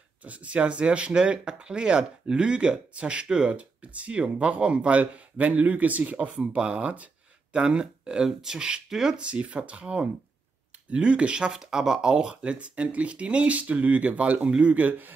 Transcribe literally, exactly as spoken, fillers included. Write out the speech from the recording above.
Das ist ja sehr schnell erklärt. Lüge zerstört Beziehung. Warum? Weil wenn Lüge sich offenbart, dann äh, zerstört sie Vertrauen. Lüge schafft aber auch letztendlich die nächste Lüge, weil um Lüge